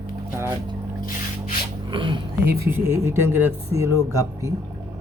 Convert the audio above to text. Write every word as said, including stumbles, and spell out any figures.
আর এই ফিশ এই ট্যাঙ্কে রাখছি হলো গাপ্পি।